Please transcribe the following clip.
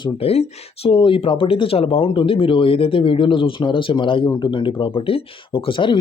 ఉంటాయి. సో ఈ ప్రాపర్టీ అయితే చాలా బాగుంటుంది. మీరు ఏదైతే వీడియోలో చూస్తున్నారో సేమ్ అలాగే ఉంటుందండి ప్రాపర్టీ. ఒక్కసారి.